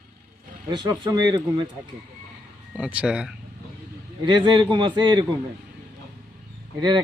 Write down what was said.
এটা সবসময় এরকমই থাকে। আচ্ছা। এটা যে এরকম আছে এরকমই। এটার।